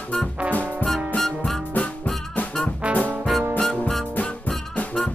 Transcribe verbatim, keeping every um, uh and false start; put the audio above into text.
(no speech)